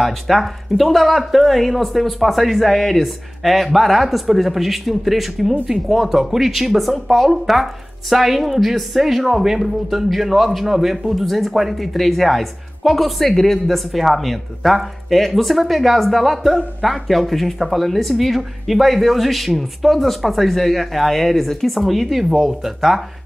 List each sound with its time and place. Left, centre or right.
0.0 s speech: centre